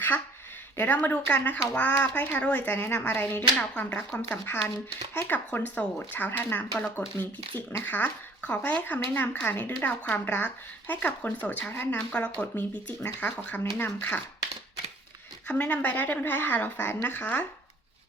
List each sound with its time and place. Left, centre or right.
0.8 s speech: left
2.7 s a woman's voice: left
3.0 s speech: centre
15.4 s speech: left